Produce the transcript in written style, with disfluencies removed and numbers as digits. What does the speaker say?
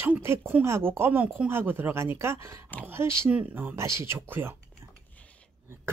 청태콩하고 검은 콩하고 들어가니까 훨씬 맛이 좋고요.